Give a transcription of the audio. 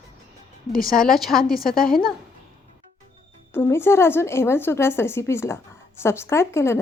दिसायला छान दिसत आहे ना? तुम्ही जर अजून एवन सुग्रास रेसिपीजला सबस्क्राईब केलं.